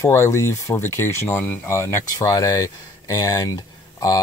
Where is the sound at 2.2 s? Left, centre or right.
Left.